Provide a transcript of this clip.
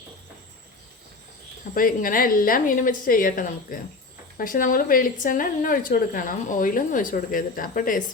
അപ്പോൾ ഇങ്ങനെ എല്ലാ മീനും വെച്ച് ചെയ്യട്ടെ നമുക്ക്. പക്ഷെ നമ്മൾ വെളിച്ചെണ്ണ തന്നെ ഒഴിച്ചു കൊടുക്കണം, ഓയിലൊന്നും ഒഴിച്ചു കൊടുക്കരുത്. അപ്പോൾ ടേസ്റ്റ്.